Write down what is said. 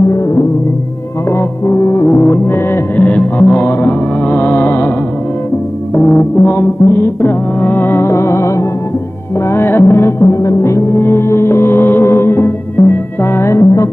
អគូណែអរាគូគំទីប្រាណែគុណនីសែនសុខ។